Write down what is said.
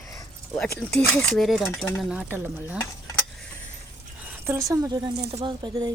వాటిని తీసేసి వేరే దాంట్లో ఉన్న నాటాల. మళ్ళా తులసమ్మ చూడండి ఎంత బాగా పెద్దది.